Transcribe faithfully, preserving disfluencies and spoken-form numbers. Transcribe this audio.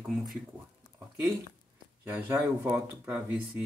Como ficou, ok? Já já eu volto para ver se